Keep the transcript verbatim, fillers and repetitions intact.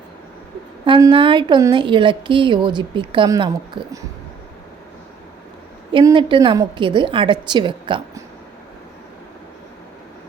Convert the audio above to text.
നന്നായിട്ടൊന്ന് ഇളക്കി യോജിപ്പിക്കാം നമുക്ക്. എന്നിട്ട് നമുക്കിത് അടച്ചു വെക്കാം.